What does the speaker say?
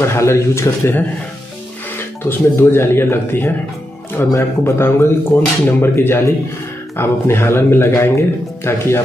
Hauler use करते हैं तो उसमें दो जालियां लगती हैं और मैं आपको बताऊंगा कि कौन सी नंबर की जाली आप अपने हालर में लगाएंगे ताकि आप।